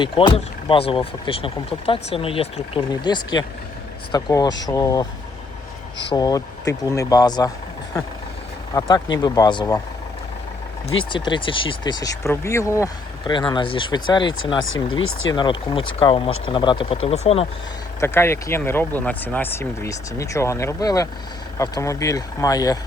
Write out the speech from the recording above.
Колір, базова фактично комплектація, ну, є структурні диски з такого, що типу не база, а так ніби базова. 236 тисяч пробігу, пригнана зі Швейцарії, ціна 7200. Народ, кому цікаво, можете набрати по телефону. Така, як є, не роблена, ціна 7200. Нічого не робили. Автомобіль має